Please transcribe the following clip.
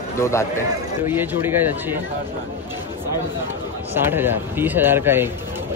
दो दांत पे। तो ये जोड़ी का अच्छी है, 60,000, 30,000 का एक।